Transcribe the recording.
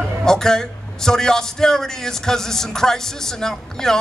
Okay? So the austerity is because it's in crisis, and